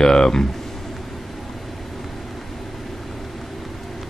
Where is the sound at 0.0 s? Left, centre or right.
Left.